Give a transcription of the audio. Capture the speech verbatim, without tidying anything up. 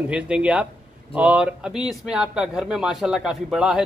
भेज देंगे आप। और अभी इसमें आपका घर में माशाल्लाह काफ़ी बड़ा है।